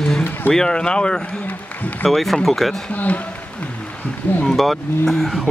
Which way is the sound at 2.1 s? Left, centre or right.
Centre.